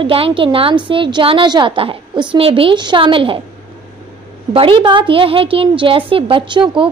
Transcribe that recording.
Gang के नाम से जाना जाता है, उसमें भी शामिल है। बड़ी बात यह है कि इन जैसे बच्चों को